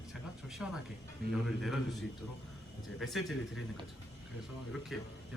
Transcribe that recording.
제가 좀 시원하게 열을 내려줄 수 있도록 이제 메시지를 드리는 거죠. 그래서 이렇게.